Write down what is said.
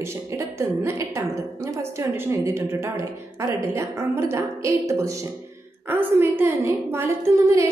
ഇടത്ത് നിന്ന് എട്ടാമത്. ഞാൻ ഫസ്റ്റ് കണ്ടീഷൻ എഴുതിയിട്ടുണ്ട് കേട്ടോ അവിടെ ആ റെഡിൽ അമൃത 8th position. ആ സമയത്ത് തന്നെ വലത്തു നിന്ന്.